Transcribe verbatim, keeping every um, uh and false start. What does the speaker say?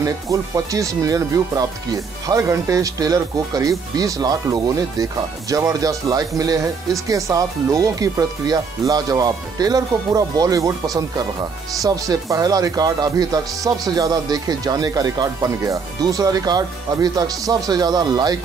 ने कुल पच्चीस मिलियन व्यू प्राप्त किए। हर घंटे इस ट्रेलर को करीब बीस लाख लोगों ने देखा है। जबरदस्त लाइक मिले हैं। इसके साथ लोगों की प्रतिक्रिया लाजवाब है। ट्रेलर को पूरा बॉलीवुड पसंद कर रहा है। सबसे पहला रिकॉर्ड अभी तक सबसे ज्यादा देखे जाने का रिकॉर्ड बन गया है। दूसरा रिकॉर्ड अभी तक सबसे ज्यादा लाइक।